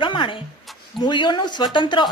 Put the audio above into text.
પ્રમાણે મૂલ્યોનું સ્વતંત્ર.